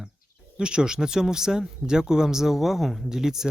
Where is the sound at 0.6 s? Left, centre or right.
Centre.